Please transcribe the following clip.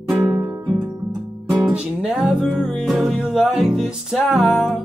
She never really liked this town.